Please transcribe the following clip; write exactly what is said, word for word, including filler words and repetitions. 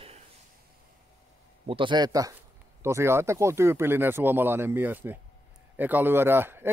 Mutta se, että tosiaan, että kun on tyypillinen suomalainen mies, niin eka lyödään,